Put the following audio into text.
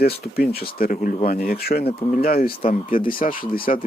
Ступінчасте регулювання. Якщо я не помиляюсь, там 50, 60.